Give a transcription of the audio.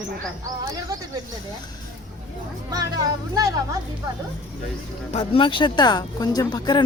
అగరబత్తి పెట్టలేదే. ఉన్నాయి రామా దీపాలు. పద్మాక్షత కొంచెం పక్కన.